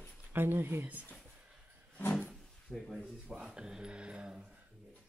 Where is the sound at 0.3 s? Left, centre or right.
Right.